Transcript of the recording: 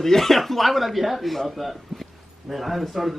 Yeah, why would I be happy about that? Man, I haven't started.